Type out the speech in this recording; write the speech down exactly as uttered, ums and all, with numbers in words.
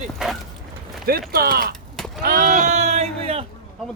됐다. 아이고야.